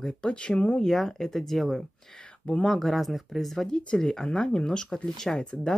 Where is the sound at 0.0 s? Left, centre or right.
Left.